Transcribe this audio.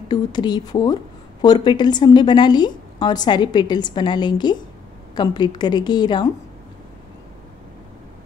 2 3 4, 4 petals हमने बना लिए और सारे पेटल्स बना लेंगे, कंप्लीट करेंगे ये राउंड।